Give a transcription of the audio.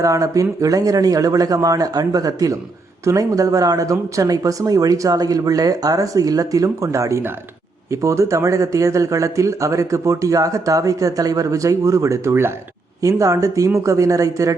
பின் இளைஞரணி அலுவலகமான அன்பகத்திலும், துணை முதல்வரானதும் சென்னை பசுமை வழிச்சாலையில் உள்ள அரசு இல்லத்திலும் கொண்டாடினார். இப்போது தமிழக தேர்தல் களத்தில் அவருக்கு போட்டியாக தவெக தலைவர் விஜய் உருவெடுத்துள்ளார். இந்த ஆண்டு திமுகவினரை திரட்டி.